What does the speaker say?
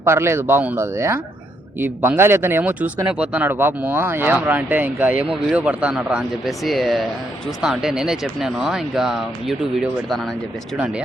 పర్లేదు బాగుండదు. ఈ బంగాళీ అతను ఏమో చూసుకునే పోతున్నాడు పాపము. ఏం రా అంటే ఇంకా ఏమో వీడియో పడతాన్నాడు రా అని చెప్పేసి చూస్తా ఉంటే నేనే చెప్పినాను ఇంకా యూట్యూబ్ వీడియో పెడతానని చెప్పేసి. చూడండి.